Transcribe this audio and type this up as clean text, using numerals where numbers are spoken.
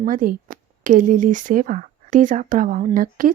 मध्ये केलेली सेवा तिचा प्रभाव नक्कीच.